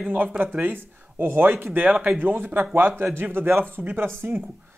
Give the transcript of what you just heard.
De 9 para 3, o ROIC dela cai de 11 para 4 e a dívida dela subir para 5.